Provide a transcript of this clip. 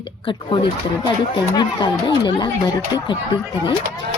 ಕಟ್ಕೊಂಡಿರ್ತಾರಂತೆ. ಅದೇ ತೆಂಗಿನಕಾಯಿನ ಇಲ್ಲೆಲ್ಲ ಮರಕ್ಕೆ ಕಟ್ಟಿರ್ತಾರೆ.